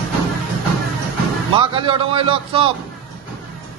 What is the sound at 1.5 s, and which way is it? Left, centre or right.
A man's voice, centre.